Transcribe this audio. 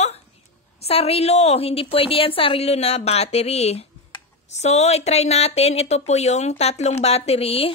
Sa relo. Hindi pwede yan sa relo na battery. So, itry natin. Ito po yung tatlong battery.